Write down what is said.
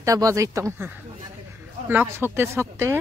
Ta bajai tongha. Nok sokte sokte.